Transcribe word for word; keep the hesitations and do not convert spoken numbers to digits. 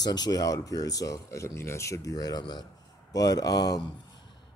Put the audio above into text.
Essentially how it appeared. So, I mean, I should be right on that. But, um,